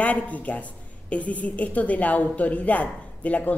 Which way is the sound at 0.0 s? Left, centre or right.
Left.